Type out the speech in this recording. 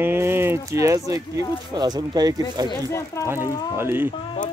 Gente, essa aqui, vou te falar, se eu não cair aqui. Olha aí, olha aí.